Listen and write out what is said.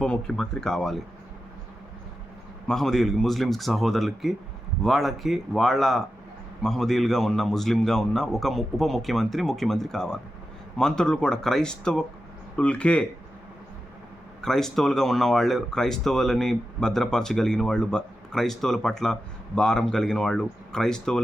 ఉప ముఖ్యమంత్రి కావాలి. మహమ్మదీయులకి, ముస్లిమ్స్కి సహోదరులకి, వాళ్ళకి వాళ్ళ మహమ్మదీయులుగా ఉన్న, ముస్లింగా ఉన్న ఒక ఉప ముఖ్యమంత్రి ముఖ్యమంత్రి కావాలి. మంత్రులు కూడా క్రైస్తవులకే, క్రైస్తవులుగా ఉన్న వాళ్ళే, క్రైస్తవులని భద్రపరచగలిగిన వాళ్ళు, క్రైస్తవుల పట్ల భారం కలిగిన వాళ్ళు, క్రైస్తవులు.